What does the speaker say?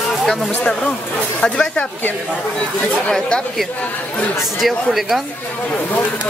Κάνουμε σταυρό. Одевай тапки. Одевай тапки. Сидел хулиган.